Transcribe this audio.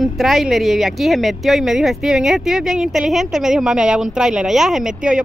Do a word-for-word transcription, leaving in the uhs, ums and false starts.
Un tráiler y aquí se metió y me dijo Steven, ese Steven es bien inteligente, me dijo, mami, allá va un tráiler, allá se metió. Yo.